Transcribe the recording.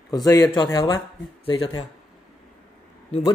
Còn dây em cho theo các bác, dây cho theo. Nhưng vẫn.